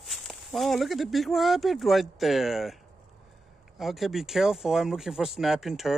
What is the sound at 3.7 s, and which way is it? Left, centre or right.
Speech, centre.